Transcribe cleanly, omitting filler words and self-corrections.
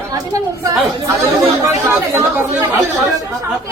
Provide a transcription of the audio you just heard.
അതിനു മുമ്പ്.